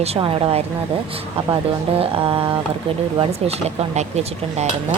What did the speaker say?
ശേഷമാണ് ഇവിടെ വരുന്നത്. അപ്പോൾ അതുകൊണ്ട് അവർക്ക് വേണ്ടി ഒരുപാട് സ്പെഷ്യലൊക്കെ ഉണ്ടാക്കി വെച്ചിട്ടുണ്ടായിരുന്നു.